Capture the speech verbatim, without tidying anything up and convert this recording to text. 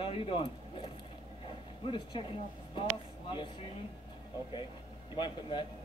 How are you doing? We're just checking out this bus, live Yes. streaming. Okay. You mind putting that?